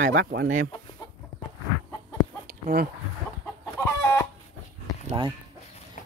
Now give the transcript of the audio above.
Bắc của anh em. Đây.